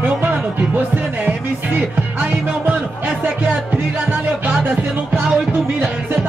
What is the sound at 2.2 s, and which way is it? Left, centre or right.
Music, right.